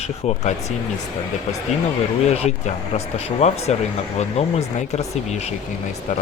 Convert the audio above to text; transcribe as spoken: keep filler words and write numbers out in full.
Локацій міста, де постійно вирує життя. Розташувався ринок в одному з найкрасивіших і найстародавніших.